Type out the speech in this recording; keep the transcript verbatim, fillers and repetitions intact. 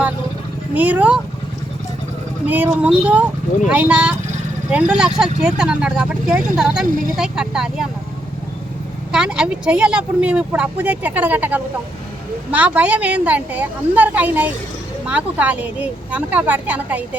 వాళ్ళు మీరు మీరు ముందు ఆయన రెండు లక్షలు చేస్తానన్నాడు కాబట్టి చేసిన తర్వాత మిగతాయి కట్టాలి అన్నాడు. కానీ అవి చెయ్యాలప్పుడు మేము ఇప్పుడు అప్పు తెచ్చి ఎక్కడ కట్టగలుగుతాం? మా భయం ఏంటంటే అందరికి అయినాయి, మాకు కాలేదు, వెనక పడితే వెనక అయితే.